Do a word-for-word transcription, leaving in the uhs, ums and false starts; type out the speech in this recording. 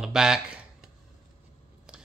The back.